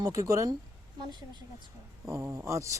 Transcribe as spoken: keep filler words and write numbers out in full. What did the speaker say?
কি করেন? মানুষের বাসায় কাজ করে। ও আচ্ছা।